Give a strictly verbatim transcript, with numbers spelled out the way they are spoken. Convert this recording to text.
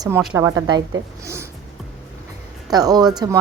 মশলা butter দায়িত্বে। তা ও হচ্ছে।